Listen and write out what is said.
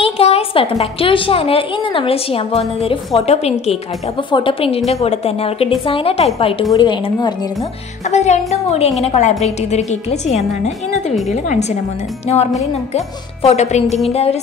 Hey guys, welcome back to our channel. ഇന്ന് നമ്മൾ ചെയ്യാൻ പോകുന്നത് ഒരു photo print cake ആട്ടോ. അപ്പോൾ ഫോട്ടോ പ്രിൻറ്റിന്റെ കൂടെ തന്നെ അവർക്ക് ഡിസൈനർ ടൈപ്പായിട്ട് കൂടി വേണമെന്ന് പറഞ്ഞിരുന്നു. അപ്പോൾ അത് രണ്ടും കൂടി എങ്ങനെ കൊളാബറേറ്റ് ചെയ്തൊരു കേക്കിൽ ചെയ്യാമെന്നാണ് ഇന്നത്തെ വീഡിയോയിൽ കാണിച്ചു തരാൻ പോകുന്നത്. നോർമലി നമുക്ക് ഫോട്ടോ പ്രിൻറ്റിങ്ങിന്റെ ഒരു